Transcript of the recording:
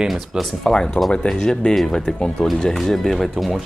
Gamers, por assim falar. Então ela vai ter RGB, vai ter controle de RGB, vai ter um monte.